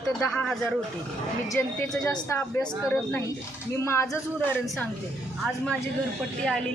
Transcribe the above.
तर 10,000 होते. मी जनतेचा जास्त अभ्यास करत नाही, मी माझंच उदाहरण सांगते. आज माझी घरपट्टी आली.